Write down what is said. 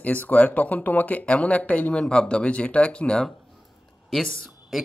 এ square, তখন তোমাকে এমন একটা এলিমেন্ট ভাবতে হবে যেটা কিনা এস।